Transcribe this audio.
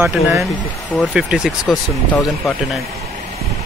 49 456కి వస్తుంది, 1049.